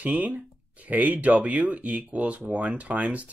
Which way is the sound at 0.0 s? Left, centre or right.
Right.